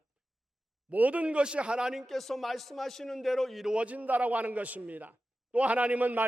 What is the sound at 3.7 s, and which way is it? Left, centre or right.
A man's voice, right.